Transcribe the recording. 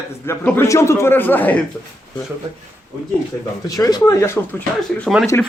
Для То при чому тут виражається? Що так? Одінь кайданки. Ти чуєш мене? Я що, втручаюся? Или що? У мене телефон.